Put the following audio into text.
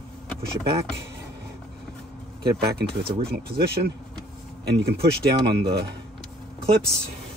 Push it back, get it back into its original position, and you can push down on the clips.